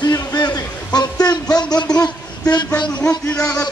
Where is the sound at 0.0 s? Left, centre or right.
Left.